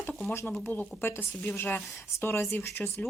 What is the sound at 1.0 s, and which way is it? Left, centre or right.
Speech, left.